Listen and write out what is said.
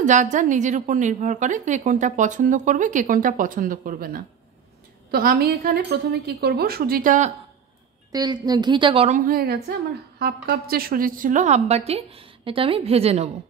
যার যার নিজের উপর নির্ভর করে কে কোনটা পছন্দ করবে, কে কোনটা পছন্দ করবে না। তো আমি এখানে প্রথমে কি করব, সুজিটা তেল ঘিটা গরম হয়ে গেছে, আমার হাফ কাপ যে সুজি ছিল হাফ বাটি, এটা আমি ভেজে নেব।